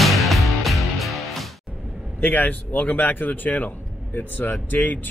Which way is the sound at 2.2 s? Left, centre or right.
Left.